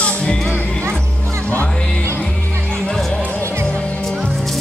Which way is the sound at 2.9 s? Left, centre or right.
Centre.